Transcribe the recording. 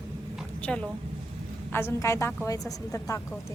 चलो, अजून काय दाखवायचं असेल तर दाखवते.